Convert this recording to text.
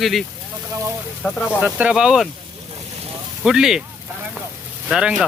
गेली 1752. कुठली? दारंगाव.